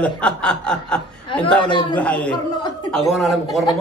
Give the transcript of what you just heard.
Intaaba laga buuxaye agoonaa lama qorna.